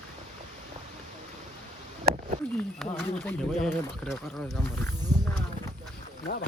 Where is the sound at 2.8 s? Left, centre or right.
Centre.